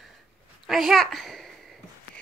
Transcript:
Og her.